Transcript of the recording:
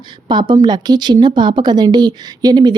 పాపం లక్కీ చిన్న పాప కదండి. 8